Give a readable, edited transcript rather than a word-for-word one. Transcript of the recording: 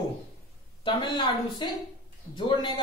तमिलनाडु से जोड़ने का।